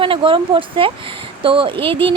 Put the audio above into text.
গরম পড়ছে। তো এই দিনে।